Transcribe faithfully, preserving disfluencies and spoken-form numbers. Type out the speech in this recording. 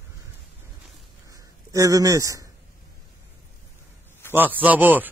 Evimiz. Bax, zabor.